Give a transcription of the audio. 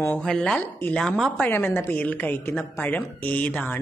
മോഹൻലാൽ ഇലാമാപ്പഴം എന്ന പേരിൽ കഴിക്കുന്ന പഴം ഏതാണ്?